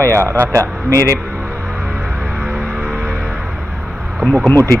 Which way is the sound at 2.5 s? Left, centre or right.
Centre.